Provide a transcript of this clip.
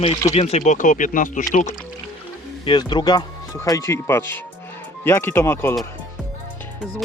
Mamy ich tu więcej, bo około 15 sztuk. Jest druga. Słuchajcie i patrz. Jaki to ma kolor?